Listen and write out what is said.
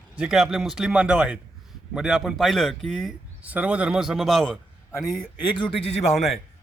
जे काही आपले मुस्लिम बांधव आहेत, मध्ये आपण पाहिलं की सर्व धर्म समभाव आणि एकजुटीची जी भावना आहे.